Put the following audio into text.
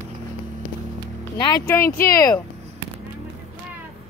9:22.